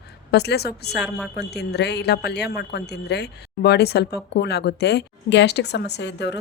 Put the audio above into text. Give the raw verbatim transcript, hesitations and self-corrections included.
ಬಸಳೆ ಸೊಪ್ಪು ಸಾರು ಮಾಡ್ಕೊಂಡು ತಿಂದರೆ ಇಲ್ಲ ಪಲ್ಯ ಮಾಡ್ಕೊಂಡು ತಿಂದರೆ ಬಾಡಿ ಸ್ವಲ್ಪ ಕೂಲ್ ಆಗುತ್ತೆ. ಗ್ಯಾಸ್ಟ್ರಿಕ್ ಸಮಸ್ಯೆ ಇದ್ದವರು.